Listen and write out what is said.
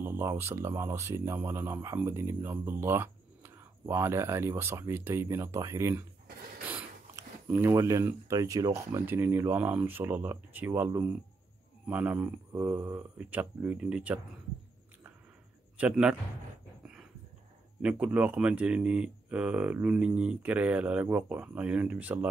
Sallallahu wa sallam ala sayyidina mawlana Muhammadin ibn Abdullah wa ala alihi wa sahbihi tayyibin tahirin. Ñëwal leen tey ci loo xamante ne nii lu am solo la ci wàllum maanaam cat, luy dindi cat. Cat nag nekkut loo xamante ne nii lu nit ñi créé la rek wax ko, ndax yonent bi sallallahu.